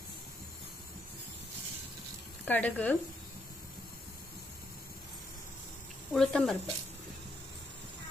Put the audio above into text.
கடுகு, உளுத்தம்பருப்பு.